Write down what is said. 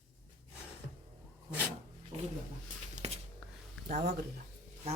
거울아, 어디 봐봐. 나와 그래라.